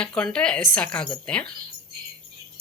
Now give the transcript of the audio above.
ಹಾಕ್ಕೊಂಡ್ರೆ ಸಾಕಾಗುತ್ತೆ.